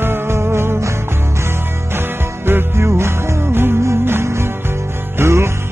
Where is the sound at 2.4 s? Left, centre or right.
Right.